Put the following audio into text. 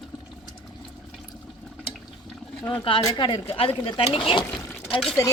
கால் வேக்காடு இருக்குது. அதுக்கு இந்த தண்ணிக்கு அதுக்கு சரியாக.